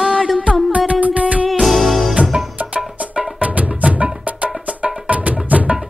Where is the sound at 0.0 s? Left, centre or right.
Right.